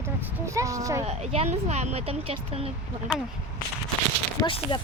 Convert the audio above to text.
Ты не знаешь, что? Я не знаю, ми там часто не буваємо. А ну. Можешь себя.